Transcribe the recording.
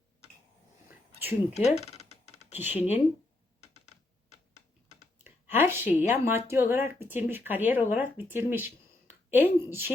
Çünkü kişinin her şeyi ya maddi olarak bitirmiş, kariyer olarak bitirmiş. En şey.